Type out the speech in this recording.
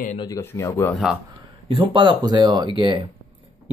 에너지가 중요하고요. 자, 이 손바닥 보세요. 이게.